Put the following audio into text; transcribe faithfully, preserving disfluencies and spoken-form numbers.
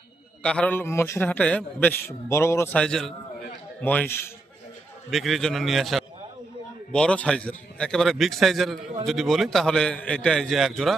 কাহারোল মহিষের হাটে বেশ বড় বড় সাইজের মহিষ বিক্রির জন্য নিয়ে আসা। বড় সাইজের, একেবারে বিগ সাইজের যদি বলি তাহলে এটা এই যে এক জোড়া।